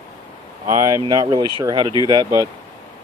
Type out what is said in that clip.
I'm not really sure how to do that, but